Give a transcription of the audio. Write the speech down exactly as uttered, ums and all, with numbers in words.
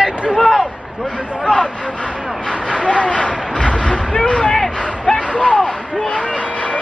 Two oh! Stop! Yeah! Do it! Back wall!